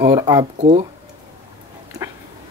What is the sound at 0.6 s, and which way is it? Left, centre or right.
Speech, centre.